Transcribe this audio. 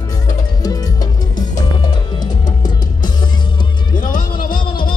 Y nos vamos, nos vamos, nos vamos.